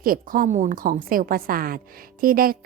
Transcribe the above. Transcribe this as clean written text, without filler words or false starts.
เก็บข้อมูลของเซลล์ประสาทที่ได้